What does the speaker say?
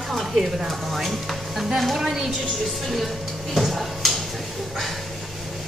Can't hear without mine. And then what I need you to do is swing your feet up.